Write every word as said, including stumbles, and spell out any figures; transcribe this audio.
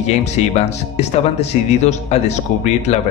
James Evans estaban decididos a descubrir la verdad.